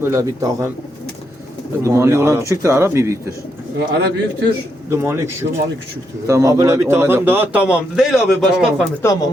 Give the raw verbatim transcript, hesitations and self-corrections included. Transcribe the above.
Böyle bir takım. Dumanlı olan küçüktür, Arap mı büyüktür? Ara büyüktür, Dumanlı küçük. dumanlı küçüktür. Tamam. Abi böyle bir ona- takım daha tamam. Değil abi, başka Tamam. kalmıyor. Tamam.